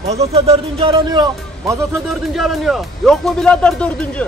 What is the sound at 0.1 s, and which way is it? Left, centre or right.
Speech, centre.